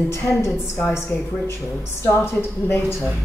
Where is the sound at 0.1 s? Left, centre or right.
Left.